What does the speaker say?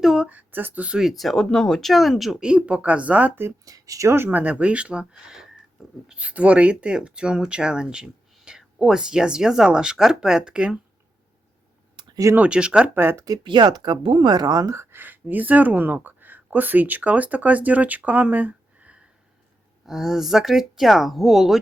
Це стосується одного челенджу і показати, що ж в мене вийшло створити в цьому челенджі. Ось я зв'язала шкарпетки, жіночі шкарпетки, п'ятка бумеранг, візерунок, косичка ось така з дірочками, закриття голочкою.